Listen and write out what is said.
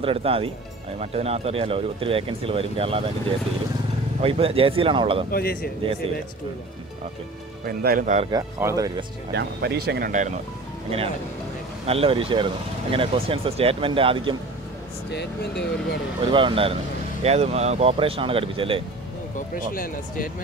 എടുത്താൽ മതി. അത് മറ്റേതിനകത്ത് അറിയാലോ, ഒരു ഒത്തിരി വേക്കൻസികൾ വരും കേരള ബാങ്ക് ജെസിയിലും. അപ്പോൾ ഇപ്പോൾ ജെസിയിലാണോ ഉള്ളത്? JC. Okay, അപ്പോൾ എന്തായാലും തകർക്കുക. All the very best. ഞാൻ പരീക്ഷ എങ്ങനെ ഉണ്ടായിരുന്നു? എങ്ങനെയാണ്? നല്ല പരീക്ഷയായിരുന്നു. എങ്ങനെ ക്വസ്റ്റ്യൻസ്, സ്റ്റേറ്റ്മെൻറ്റ് ആധിക്യം? സ്റ്റേറ്റ്മെന്റ് ഒരുപാട്. ഒരുപാടുണ്ടായിരുന്നു. ഏത് കോപ്പറേഷനാണ് ഘടിപ്പിച്ചല്ലേ? കോർപ്പറേഷനിൽ തന്നെ സ്റ്റേറ്റ്മെന്റ്.